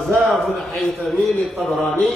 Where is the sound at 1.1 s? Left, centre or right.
Left.